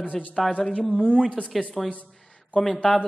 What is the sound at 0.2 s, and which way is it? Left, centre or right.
Speech, centre.